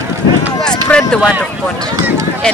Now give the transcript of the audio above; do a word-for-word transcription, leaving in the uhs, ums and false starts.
Spread the word of God.